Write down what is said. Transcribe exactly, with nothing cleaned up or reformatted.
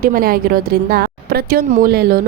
ಮನೆ ಆಗಿರೋದ್ರಿಂದ ಪ್ರತಿಯೊಂದು ಮೂಲೆಯಲ್ಲೂ.